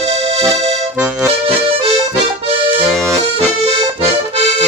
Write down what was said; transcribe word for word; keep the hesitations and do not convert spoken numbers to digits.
(no speech)